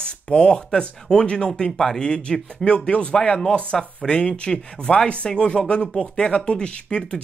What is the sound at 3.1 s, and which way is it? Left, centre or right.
Speech, centre.